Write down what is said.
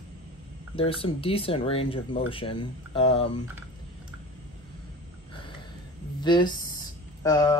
There's some decent range of motion. This